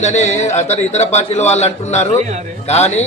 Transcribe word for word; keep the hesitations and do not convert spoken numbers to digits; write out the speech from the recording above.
అని అతను ఇతర పార్టీల వాళ్ళు అంటున్నారు. కానీ.